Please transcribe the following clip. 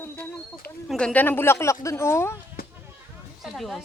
Ang ganda ng bulaklak dun, oh. Si Diyos.